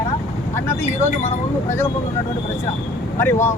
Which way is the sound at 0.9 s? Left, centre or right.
Left.